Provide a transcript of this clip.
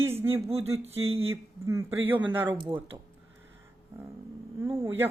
Різні будуть і прийоми на роботу. Ну, я